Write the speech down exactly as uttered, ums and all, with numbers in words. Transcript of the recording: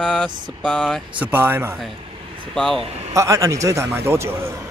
啊，十八，十八嘛。哎，十八哦。啊啊啊！你这台买多久了？